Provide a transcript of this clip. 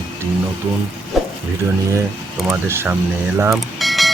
একটি নতুন ভিডিও নিয়ে তোমাদের সামনে এলাম।